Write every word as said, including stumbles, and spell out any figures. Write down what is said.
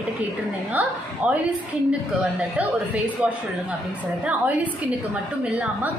கேட்டிருந்தீங்க, ஆயிலி ஸ்கின்னுக்கு வந்துட்டு ஒரு ஃபேஸ் வாஷ் சொல்லுங்க அப்படின்னு சொல்லிட்டு. ஆயிலி ஸ்கின்னுக்கு மட்டும் இல்லாமல்